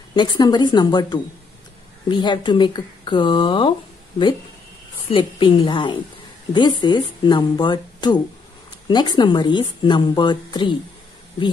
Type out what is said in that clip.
Next number is number 2. We have to make a curve with slipping line. This is number 2. Next number is number 3. We